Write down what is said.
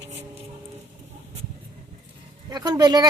এখন বেলে।